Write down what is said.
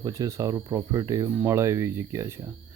પછી સારું પ્રોફિટ એ મળે એવી જગ્યા છે.